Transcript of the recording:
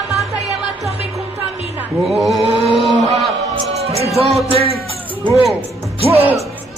Mata e ela também contamina. Porra! Quem volta, hein? Uou, uou.